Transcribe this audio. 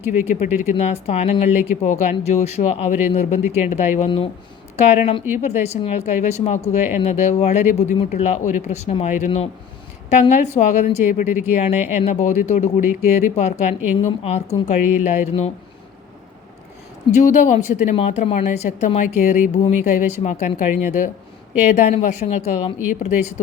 വയ്ക്കപ്പെട്ടിരിക്കുന്ന സ്ഥാനങ്ങളിലേക്ക് പോകാൻ ജോഷുവ അവരെ നിർബന്ധിക്കേണ്ടതായി വന്നു. കാരണം ഈ പ്രദേശങ്ങൾ കൈവശമാക്കുക എന്നത് വളരെ ബുദ്ധിമുട്ടുള്ള ഒരു പ്രശ്നമായിരുന്നു. തങ്ങൾ സ്വാഗതം ചെയ്യപ്പെട്ടിരിക്കുകയാണ് എന്ന ബോധ്യത്തോടുകൂടി കയറി പാർക്കാൻ എങ്ങും ആർക്കും കഴിയില്ലായിരുന്നു. ജൂതവംശത്തിന് മാത്രമാണ് ശക്തമായി കയറി ഭൂമി കൈവശമാക്കാൻ കഴിഞ്ഞത്. ഏതാനും വർഷങ്ങൾക്കകം ഈ പ്രദേശത്ത്.